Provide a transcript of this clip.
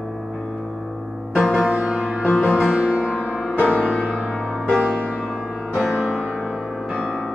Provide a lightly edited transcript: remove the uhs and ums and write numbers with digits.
(no speech)